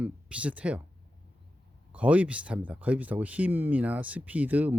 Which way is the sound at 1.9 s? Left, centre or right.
Centre.